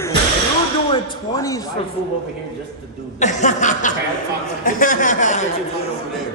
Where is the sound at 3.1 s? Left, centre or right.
Left.